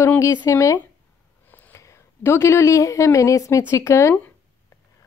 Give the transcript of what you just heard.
करूँगी इसे मैं। 2 किलो ली है मैंने इसमें चिकन।